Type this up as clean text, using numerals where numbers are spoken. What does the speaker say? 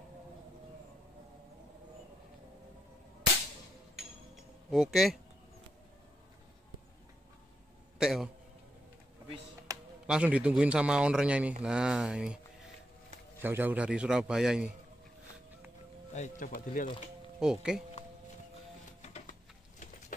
Oke. Teo. Habis. Langsung ditungguin sama ownernya ini. Nah, ini jauh-jauh dari Surabaya ini. Ayo coba dilihat loh. Oke.